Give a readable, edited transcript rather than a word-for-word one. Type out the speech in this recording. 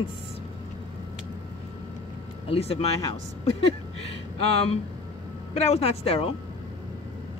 At least of my house. But I was not sterile.